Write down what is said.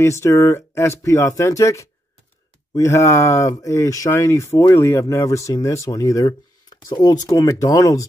Meister SP Authentic. We have a shiny foily. I've never seen this one either. It's the old school McDonald's.